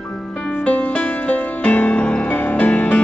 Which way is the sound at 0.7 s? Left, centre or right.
Left.